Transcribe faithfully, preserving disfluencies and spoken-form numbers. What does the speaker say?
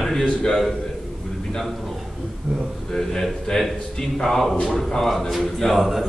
Hundred years ago, it would have been done. Yeah. They had, they had steam power or water power, and they would have done. Yeah, that.